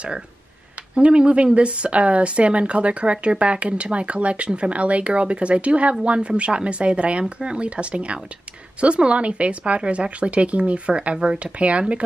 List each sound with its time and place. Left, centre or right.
0.9 s speech: right